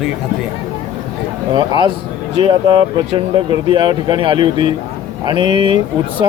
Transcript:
खात्री आहे. आज जे आता प्रचंड गर्दी या ठिकाणी आली होती आणि उत्साह.